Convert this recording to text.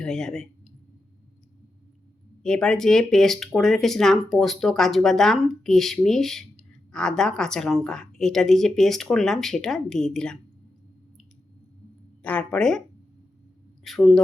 হয়ে যাবে। এবারে যে পেস্ট করে রেখেছিলাম পোস্ত, কাজু বাদাম, কিশমিশ, আদা, কাঁচা লঙ্কা, এটা দিয়ে যে পেস্ট করলাম সেটা দিয়ে দিলাম। তারপরে সুন্দর।